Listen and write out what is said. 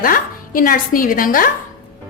ఈ నట్స్ని ఈ విధంగా.